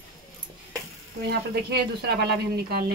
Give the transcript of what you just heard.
तो यहाँ पर देखिए दूसरा वाला भी हम निकाल लेंगे।